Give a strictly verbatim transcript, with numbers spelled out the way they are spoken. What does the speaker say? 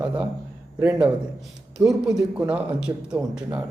కాదా? రెండవది తూర్పు దిక్కున అని చెప్తూ ఉంటున్నాడు.